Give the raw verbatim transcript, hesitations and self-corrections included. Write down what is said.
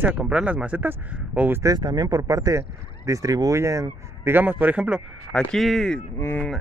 A comprar las macetas o ustedes también por parte distribuyen? Digamos, por ejemplo, aquí mm,